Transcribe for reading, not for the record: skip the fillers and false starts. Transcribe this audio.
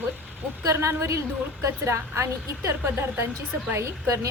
उपकरणांवरील धूळ, कचरा आणि इतर पदार्थांची सफाई करणे.